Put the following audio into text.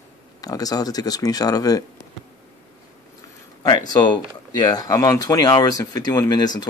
I guess I'll have to take a screenshot of it. Alright, so yeah, I'm on 20 hours and 51 minutes and